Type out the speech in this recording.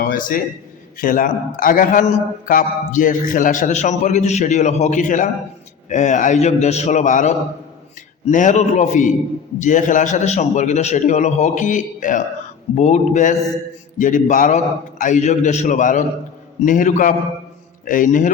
হয়েছে খেলা। আগা খান কাপ যে খেলার সাথে সম্পর্কিত সেটি হলো হকি খেলা, আয়োজক দেশ হলো ভারত। নেহরু ট্রফি যে খেলার সাথে সম্পর্কিত সেটি হলো hockey boat base, যেটি ভারত, আয়োজক দেশ হলো ভারত। নেহেরু কাপ, এই নেহেরু।